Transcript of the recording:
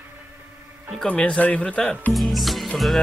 Y comienza a disfrutar. Solo le